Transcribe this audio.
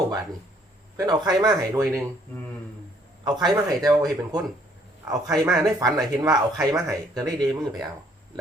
บาดนี้ เพิ่นเอาไข่มาให้หน่วยหนึ่ง อืม เอาไข่มาให้แต่ว่าบ่เห็นเป็นคน เอาไข่มาในฝันน่ะเห็นว่าเอาไข่มาให้ก็เลยเดมือไปเอา